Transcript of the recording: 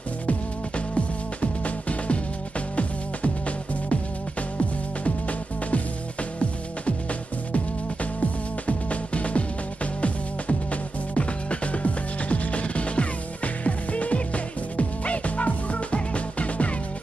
(no speech)